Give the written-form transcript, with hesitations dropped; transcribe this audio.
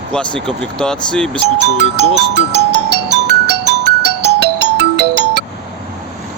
Класній комплектації, безключовий доступ.